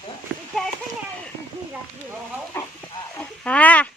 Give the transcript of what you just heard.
હા.